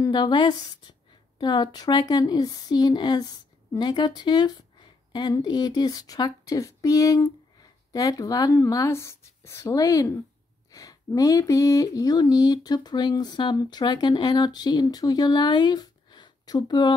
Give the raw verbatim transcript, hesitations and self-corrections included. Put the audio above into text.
The West, the dragon is seen as negative and a destructive being that one must slay. Maybe you need to bring some dragon energy into your life to burn.